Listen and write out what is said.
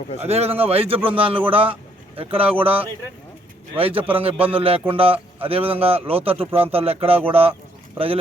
అదేవిధంగా వైద్య బృందాలను కూడా ఎక్కడా కూడా వైద్యపరంగా ఇబ్బందులు లేకుండా, అదేవిధంగా లోతట్టు ప్రాంతాల్లో ఎక్కడా కూడా ప్రజలు.